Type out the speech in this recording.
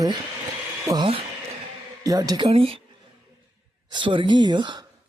पहा, या ठिकाणी स्वर्गीय.